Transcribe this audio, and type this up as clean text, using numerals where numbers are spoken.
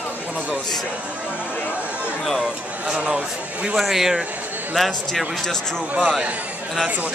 One of those, I don't know, if we were here last year, we just drove by, and I thought.